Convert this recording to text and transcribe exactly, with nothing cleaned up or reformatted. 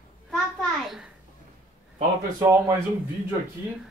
Papai. Fala pessoal, mais um vídeo aqui.